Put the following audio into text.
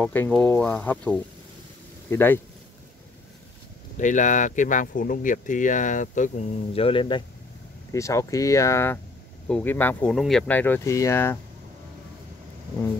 Cây ngô hấp thụ. Thì đây là cái màng phủ nông nghiệp thì tôi cũng dỡ lên đây. Thì sau khi tủ cái màng phủ nông nghiệp này rồi thì.